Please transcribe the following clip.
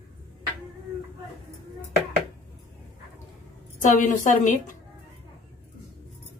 चवीनुसार मीठ.